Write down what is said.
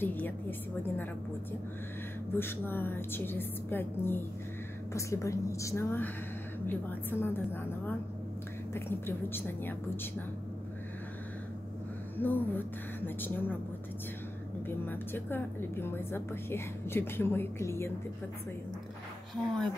Привет, я сегодня на работе. Вышла через 5 дней после больничного. Вливаться надо заново. Так непривычно, необычно. Ну вот, начнем работать. Любимая аптека, любимые запахи, любимые клиенты, пациенты. Ой,